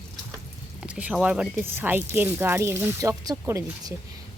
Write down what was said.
আজকে সবার বাড়িতে সাইকেল, গাড়ি একদম চকচক করে দিচ্ছে।